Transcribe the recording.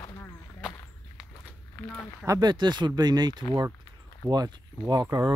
I bet this would be neat to walk early.